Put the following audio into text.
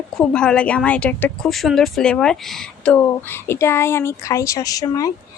খুব ভালো লাগে আমার, এটা একটা খুব সুন্দর ফ্লেভার। তো এটাই আমি খাই সবসময়।